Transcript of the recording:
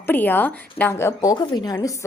அப்படியா நாங்கள் போக வேணாம்னு.